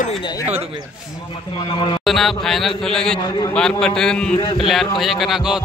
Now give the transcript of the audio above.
ᱚᱱᱟ ᱯᱷᱟᱭᱱᱟᱞ ᱠᱷᱮᱞ ᱞᱟᱹᱜᱤᱫ ᱵᱟᱨ ᱯᱟᱹᱴᱤ ᱨᱮᱱ ᱯᱞᱮᱭᱟᱨ ᱠᱚ ᱦᱮᱡ ᱟᱠᱟᱱᱟ ᱠᱚ᱾